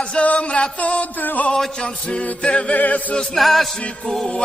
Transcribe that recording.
Zëmra të të hoqëm sytë e vesës na shikuan.